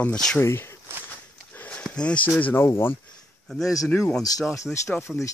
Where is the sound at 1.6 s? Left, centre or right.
Left.